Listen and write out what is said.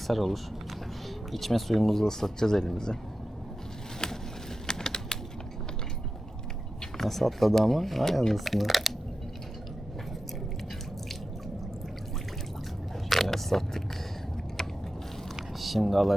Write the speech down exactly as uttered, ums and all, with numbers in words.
Olur. İçme suyumuzla ıslatacağız elimizi. Nasıl atladı ama? Ay anasını. Şöyle ıslattık. Şimdi alabiliriz.